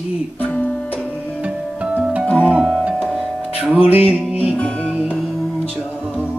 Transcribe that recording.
Pretty, truly the angel.